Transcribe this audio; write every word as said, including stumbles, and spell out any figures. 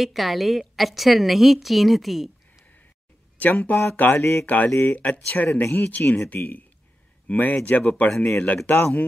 काले अक्षर नहीं चीन्हती। चंपा काले काले अक्षर नहीं चीन्हती, मैं जब पढ़ने लगता हूँ।